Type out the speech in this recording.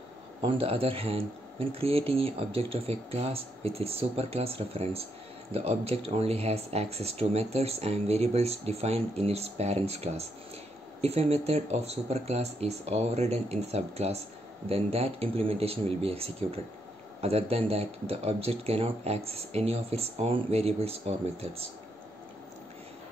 On the other hand, when creating an object of a class with its superclass reference, the object only has access to methods and variables defined in its parent class. If a method of superclass is overridden in the subclass, then that implementation will be executed. Other than that, the object cannot access any of its own variables or methods.